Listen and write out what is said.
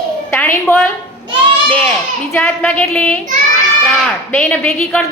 તાણીને બોલ. બે. બીજા હાથમાં કેટલી? ત્રણ. બેને ભેગી કર.